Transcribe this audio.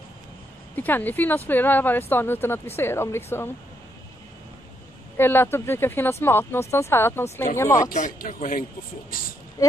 Det kan ju finnas fler rävar i stan utan att vi ser dem liksom. Eller att det brukar finnas mat någonstans här, att någon slänger mat. Kanske hängt på Fox.